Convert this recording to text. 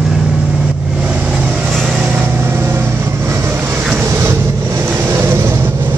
(no speech)